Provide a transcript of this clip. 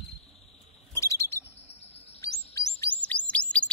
(no speech)